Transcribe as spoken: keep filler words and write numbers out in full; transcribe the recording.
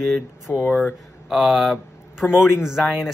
For uh, promoting Zionist.